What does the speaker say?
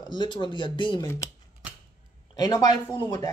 Literally a demon. Ain't nobody fooling with that.